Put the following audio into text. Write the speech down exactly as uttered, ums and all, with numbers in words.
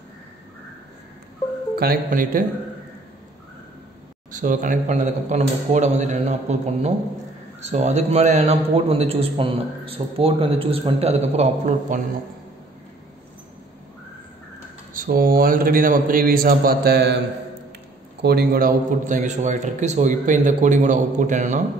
Connect பண்ணிவிட்டு, so connect பண்ணதுக்கப்புறம் நம்ம கோடை வந்துட்டு என்னென்னா அப்லோட் பண்ணணும். ஸோ அதுக்கு மேலே என்னென்னா போர்ட் வந்து சூஸ் பண்ணணும். ஸோ போர்ட் வந்து சூஸ் பண்ணிட்டு அதுக்கப்புறம் அப்லோட் பண்ணணும். ஸோ ஆல்ரெடி நம்ம ப்ரீவியஸாக பார்த்த கோடிங்கோட அவுட்புட் தான் இங்கே ஷோ ஆகிட்டு இருக்குது. ஸோ இப்போ இந்த கோடிங்கோட அவுட்புட் என்னென்னா.